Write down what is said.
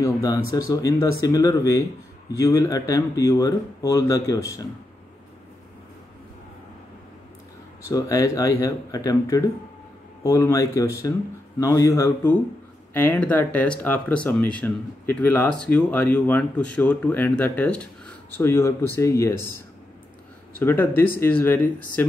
Of the answer. So in the similar way you will attempt your all the question. So as I have attempted all my question, now you have to end the test after submission. It will ask you, are you want to show to end the test? So you have to say yes. So beta, this is very simple.